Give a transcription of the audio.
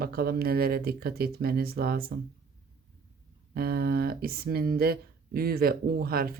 Bakalım nelere dikkat etmeniz lazım. İsminde Ü ve U harfi.